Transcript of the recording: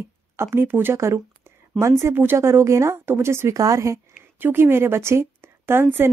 अपनी पूजा करो। मन से पूजा करोगे ना तो मुझे स्वीकार है, क्योंकि मेरे बच्चे तन से।